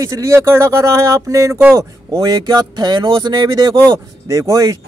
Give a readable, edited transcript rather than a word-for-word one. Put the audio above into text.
इसलिए खड़ा करा है आपने इनको। ओ ये क्या, थैनोस ने भी देखो देखो।